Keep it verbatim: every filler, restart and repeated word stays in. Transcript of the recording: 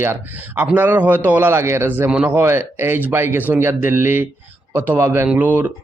আর আপনার হয়তো ওলা লাগে যে মনে হয় এইচ বাই গেছুন গিয়া দিল্লি অথবা বেঙ্গলোর।